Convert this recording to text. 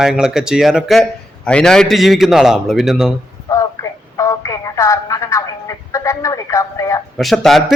സഹായങ്ങളൊക്കെ ചെയ്യാനൊക്കെ അതിനായിട്ട് ജീവിക്കുന്ന ആളാണ് നമ്മള്. പിന്നെന്താണ്? ഓക്കെ ഓക്കെ, ഞാൻ സാറിനോട് ഇന്നിപ്പൊ തന്നെ വിളിക്കാൻ പറയാം. പക്ഷെ താല്പര്യം.